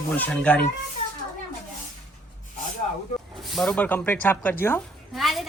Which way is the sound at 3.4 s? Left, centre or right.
Centre.